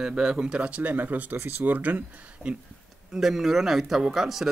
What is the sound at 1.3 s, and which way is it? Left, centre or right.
Speech, right.